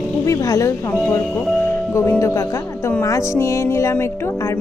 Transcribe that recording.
খুবই ভালো সম্পর্ক গোবিন্দ কাকা। তো মাছ নিয়ে নিলাম একটু, আর।